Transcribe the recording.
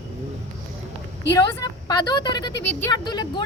ఈ రోజున 10వ తరగతి విద్యార్థులకు కూడా.